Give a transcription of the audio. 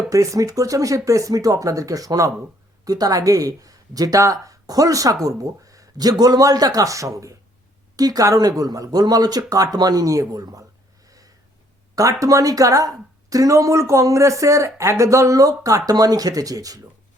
Press meet করেছে, আমি সেই প্রেস মিটও আপনাদেরকে শোনাবো। কিন্তু তার আগে যেটা খোলসা করব যে গোলমালটা কার সঙ্গে, কি কারণে গোলমাল। গোলমাল হচ্ছে কাটমানি নিয়ে গোলমাল। কাটমানি কারা? তৃণমূল কংগ্রেসের একদল লোক কাটমানি খেতে চেয়েছিল।